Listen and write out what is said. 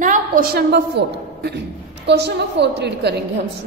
Now question number 4. Question number 4 read करेंगे हम.